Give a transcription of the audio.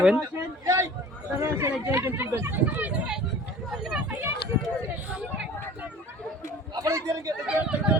হবেন।